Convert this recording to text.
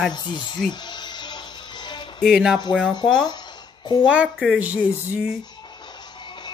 18. E n ap wè ankò, kwake Jezi.